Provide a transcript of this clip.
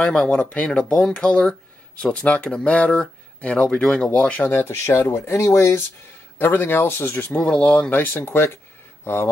I want to paint it a bone color, so it's not going to matter, and I'll be doing a wash on that to shadow it anyways. Everything else is just moving along nice and quick.